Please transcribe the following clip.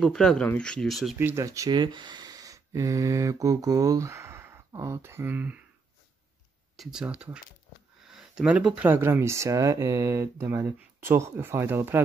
Bu proqramı yükləyirsiniz. Bir də ki, Google Authenticator. Deməli, bu proqram isə deməli, çox faydalı proqram.